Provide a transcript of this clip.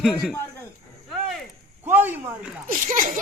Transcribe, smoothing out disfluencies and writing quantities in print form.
கோழிமார்களா?